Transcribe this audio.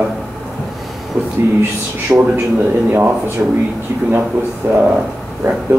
With the shortage in the office, are we keeping up with rec bills?